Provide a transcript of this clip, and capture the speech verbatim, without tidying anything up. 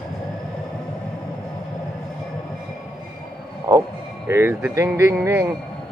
Oh, here's the ding, ding, ding.